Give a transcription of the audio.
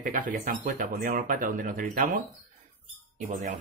Este caso ya están puestas, pondríamos las patas donde necesitamos y pondríamos.